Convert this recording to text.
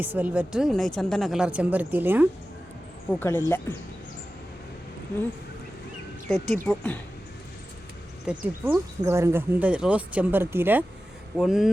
Velvet இன்னும் சந்தன colour செம்பருத்திலையும் பூக்கள் இல்லை. தெட்டிப்பூ, தெட்டிப்பூ இங்கே வருங்க. இந்த ரோஸ் செம்பருத்தியில் ஒன்று.